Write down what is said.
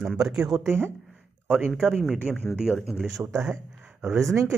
Number के होते हैं और इनका भी मीडियम हिंदी और इंग्लिश होता है। रीजनिंग के।